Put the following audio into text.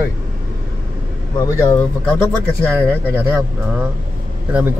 Mà bây giờ cao tốc vẫn kẹt xe này đấy, cả nhà thấy không? Đó. Thế là mình.